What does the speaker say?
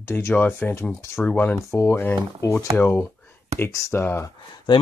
DJI Phantom through 1 and 4, and Autel Xstar. They